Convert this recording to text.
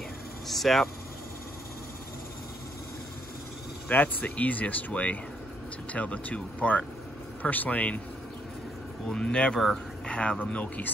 Sap. That's the easiest way to tell the two apart. Purslane will never have a milky